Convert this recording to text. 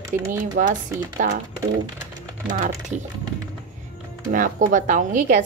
पत्नी व सीता कुमार्थी। मैं आपको बताऊंगी कैसे।